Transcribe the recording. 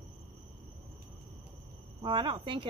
Well, I don't think